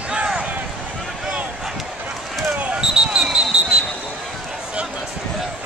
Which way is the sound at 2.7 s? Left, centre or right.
Right.